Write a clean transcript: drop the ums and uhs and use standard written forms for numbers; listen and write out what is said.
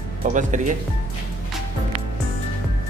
Focus करिए।